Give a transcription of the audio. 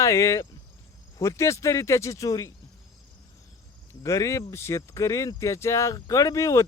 हे होतेच तरी त्याची चोरी. गरीब शेतकरी त्याच्याकड बी होते.